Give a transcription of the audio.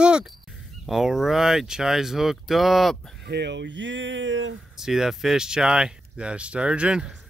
Hook. All right, Chai's hooked up. Hell yeah. See that fish, Chai? Is that a sturgeon?